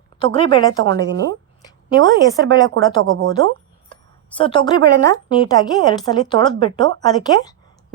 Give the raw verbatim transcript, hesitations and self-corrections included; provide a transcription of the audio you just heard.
ತೊಗರಿಬೇಳೆ ತೊಗೊಂಡಿದ್ದೀನಿ. ನೀವು ಹೆಸರುಬೇಳೆ ಕೂಡ ತೊಗೋಬೋದು. ಸೊ ತೊಗರಿಬೇಳೆನ ನೀಟಾಗಿ ಎರಡು ಸಲ ತೊಳೆದ್ಬಿಟ್ಟು ಅದಕ್ಕೆ.